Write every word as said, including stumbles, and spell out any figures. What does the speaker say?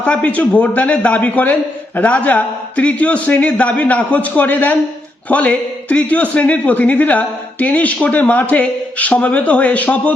মাথাপিছু ভোটদানের দাবি করেন। রাজা তৃতীয় শ্রেণীর দাবি নাকচ করে দেন। ফলে তৃতীয় শ্রেণীর প্রতিনিধিরা টেনিস কোর্টের মাঠে সমবেত হয়ে শপথ।